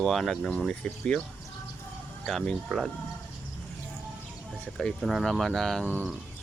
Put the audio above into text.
Liwanag ng munisipyo. Daming flag. At saka ito na naman ang